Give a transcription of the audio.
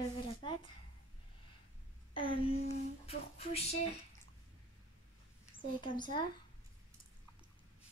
Lever la pâte. Pour coucher, c'est comme ça.